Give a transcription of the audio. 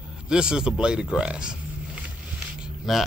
This is the blade of grass. Now,